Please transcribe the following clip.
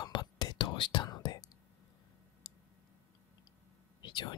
頑張って通したので、非常